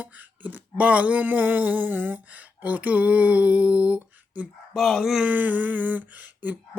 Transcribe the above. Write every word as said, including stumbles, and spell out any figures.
İbbahumu otu İbbahı.